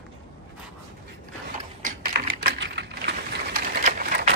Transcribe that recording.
(no speech)